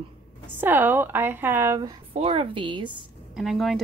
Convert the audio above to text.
So I have 4 of these, and I'm going to